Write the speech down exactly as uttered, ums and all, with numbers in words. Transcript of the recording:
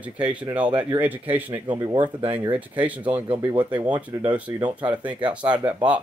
Education and all that. Your education ain't gonna be worth a dang. Your education's only gonna be what they want you to know, so you don't try to think outside of that box.